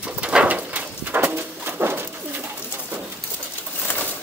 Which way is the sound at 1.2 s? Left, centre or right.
Right.